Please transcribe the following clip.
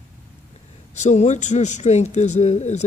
So what's your strength as